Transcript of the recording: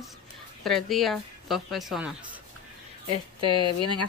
3 días, dos personas. Vienen a